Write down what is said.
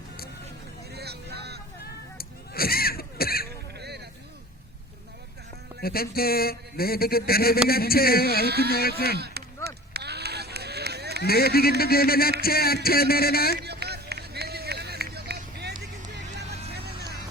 অত্যন্ত মেহেদি কিন্তু ঘেমে যাচ্ছে। অবতীর্ণ হয়েছেন। মেহেদি কিন্তু ঘেমে যাচ্ছে, আর ছয় মারে না।